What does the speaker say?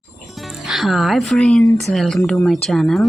Hi friends, welcome to my channel.